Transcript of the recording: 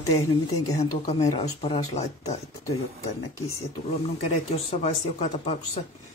Tehnyt, mitenköhän tuo kamera olisi paras laittaa, että tuo jotain näkisi. Ja tullut minun kädet jossain vaiheessa joka tapauksessa.